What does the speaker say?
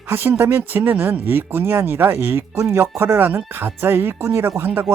하신다면 쟤네는 일꾼이 아니라 일꾼 역할을 하는 가짜 일꾼이라고 한다고.